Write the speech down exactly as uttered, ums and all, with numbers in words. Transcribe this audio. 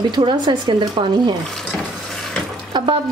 अभी थोड़ा सा इसके अंदर पानी है। अब आप।